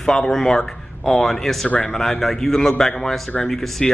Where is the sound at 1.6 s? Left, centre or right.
Left.